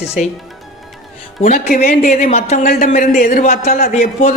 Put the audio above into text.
செய். உனக்கு வேண்டியதை மற்றவங்களிடமிருந்து எதிர்பார்த்தால் அது எப்போதும்.